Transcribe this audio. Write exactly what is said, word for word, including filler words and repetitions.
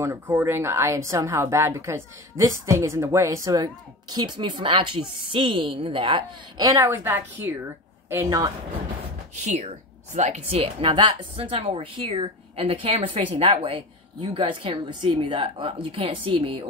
When recording, I am somehow bad because this thing is in the way, so it keeps me from actually seeing that. And I was back here and not here, so that I could see it. Now that, since I'm over here and the camera's facing that way, you guys can't really see me that, uh, you can't see me.